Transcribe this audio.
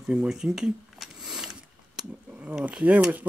Такой мощненький. Вот, я его использую.